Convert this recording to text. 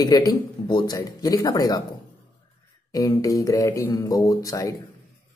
Integrating both side, ये लिखना पड़ेगा आपको, integrating both side.